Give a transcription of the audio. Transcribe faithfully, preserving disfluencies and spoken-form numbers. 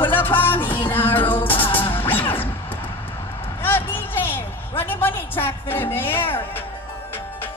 Pull up on me in a Rover. Yo, D J, run the money track for the bear.